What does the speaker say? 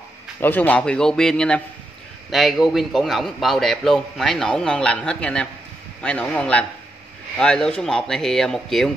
Lô số 1 thì Gobin nha anh em. Đây Gobin cổ ngỗng bao đẹp luôn, máy nổ ngon lành hết nha anh em. Máy nổ ngon lành. Rồi lô số 1 này thì 1 triệu.